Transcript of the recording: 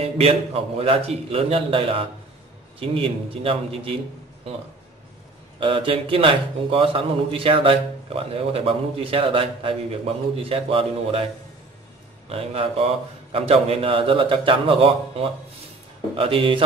Biến hoặc một cái giá trị lớn nhất đây là 9999, đúng không ạ? Trên kit này cũng có sẵn một nút reset ở đây, các bạn sẽ có thể bấm nút reset ở đây thay vì việc bấm nút reset của Arduino ở đây. Đấy, chúng ta có cắm chồng nên rất là chắc chắn và gọn, đúng không ạ? Thì sau.